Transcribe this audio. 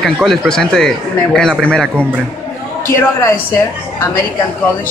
College presente acá en la primera cumbre. Quiero agradecer a American College.